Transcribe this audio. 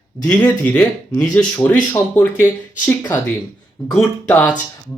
ধীরে ধীরে নিজের শরীর সম্পর্কে শিক্ষা দিন। Good touch.